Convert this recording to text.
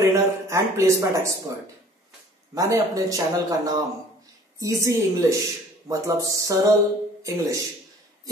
Trainer and placement expert. मैंने अपने channel का नाम इजी इंग्लिश मतलब सरल इंग्लिश।